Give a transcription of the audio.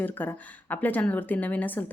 करा. आपल्या चॅनलवरती नवीन असेल तर.